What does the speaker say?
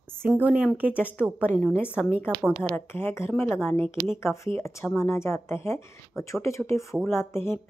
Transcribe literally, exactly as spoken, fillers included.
Syngonium के just ऊपर इन्होंने समी का पौधा रखा है। घर में लगाने के लिए काफ़ी अच्छा माना जाता है और छोटे छोटे फूल आते हैं।